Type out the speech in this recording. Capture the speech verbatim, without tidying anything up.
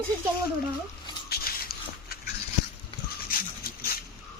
ശരിക്കും അങ്ങോട്ട് വിടാമോ?